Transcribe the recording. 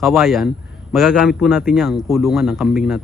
Kawayan, magagamit po natin yung kulungan ng kambing natin.